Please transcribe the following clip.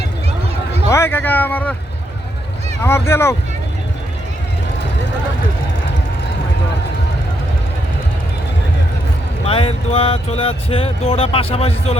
ওই কাকা, আমার আমার দিয়ে। মায়ের দোয়া চলে যাচ্ছে, দোয়াটা পাশাপাশি চলে।